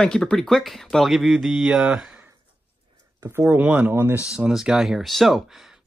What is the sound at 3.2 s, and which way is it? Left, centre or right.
Speech, right.